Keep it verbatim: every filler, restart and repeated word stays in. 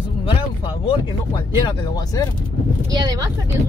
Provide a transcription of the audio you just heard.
Es un gran favor que no cualquiera te lo va a hacer. Y además perdió su